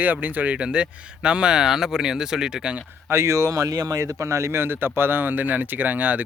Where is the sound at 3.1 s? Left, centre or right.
Right.